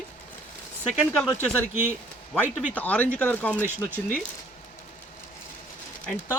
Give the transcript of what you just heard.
Second colour వచ్చేసరికి white with orange colour combination వచ్చింది. And